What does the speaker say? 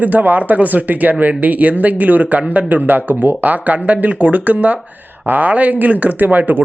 വിരുദ്ധ വാർത്തകൾ സൃഷ്ടിക്കാൻ വേണ്ടി എന്തെങ്കിലും ഒരു കണ്ടന്റ് ഉണ്ടാക്കുമ്പോൾ ആ കണ്ടന്റിൽ കൊടുക്കുന്ന ആളെയെങ്കിലും കൃത്യമായിട്ട്.